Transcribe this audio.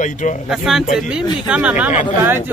Asante. Mimi kama mama mkaaji.